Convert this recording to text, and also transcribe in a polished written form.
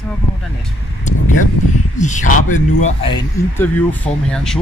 Haben oder nicht. Okay. Ich habe nur ein Interview vom Herrn